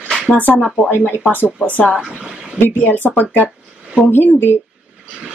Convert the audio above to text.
Na sana po ay maipasok po sa BBL sapagkat kung hindi,